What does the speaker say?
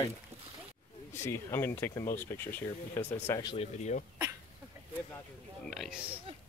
See, I'm going to take the most pictures here because it's actually a video. Nice.